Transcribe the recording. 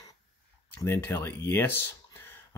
And then tell it yes.